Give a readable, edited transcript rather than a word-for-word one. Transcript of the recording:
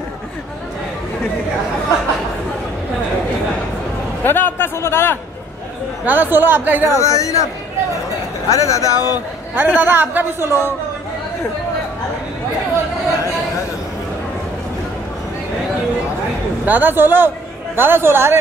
दादा आपका सोलो, दादा दादा सोलो आपका इधर आओ। अरे दादा आओ। अरे दादा आपका भी सोलो। दादा सोलो, दादा सोलो। अरे।